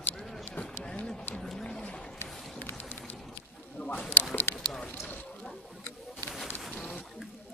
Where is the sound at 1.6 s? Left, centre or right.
Left.